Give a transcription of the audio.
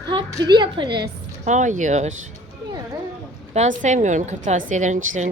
Part 1'i yaparız. Hayır. Ben sevmiyorum kırtasiyelerin içlerini.